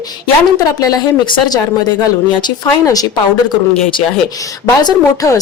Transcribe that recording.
यानंतर आपल्याला हे मिक्सर जारमध्ये घालून याची फाईन अशी पावडर करून घ्यायची आहे. बाळ जर मोठं